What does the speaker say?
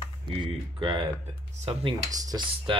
You grab something to